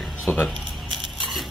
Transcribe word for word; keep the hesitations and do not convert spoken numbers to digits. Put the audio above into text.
So that.